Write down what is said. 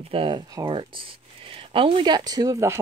The hearts. I only got two of the